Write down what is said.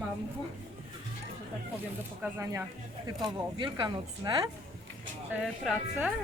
Mam, że tak powiem, do pokazania typowo wielkanocne prace.